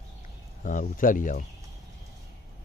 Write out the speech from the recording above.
啊，有遮尔哦。